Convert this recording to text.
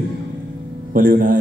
വലിയവനായ.